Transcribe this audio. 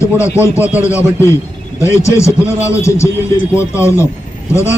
కూడా కోల్పోతాడు. కాబట్టి దయచేసి పునరాలోచన చేయండి అని కోరుతా ఉన్నాం. ప్రధాన.